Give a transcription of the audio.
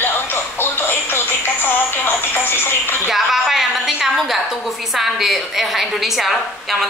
Lah untuk itu tiket saya cuma dikasih 1.000. Nggak apa-apa, yang penting kamu nggak tunggu visa di Indonesia loh. Yang